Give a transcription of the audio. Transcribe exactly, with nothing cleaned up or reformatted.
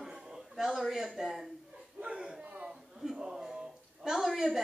Belleria Ben. Belleria Ben.